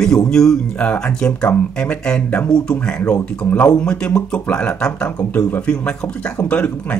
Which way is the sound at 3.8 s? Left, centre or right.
Centre.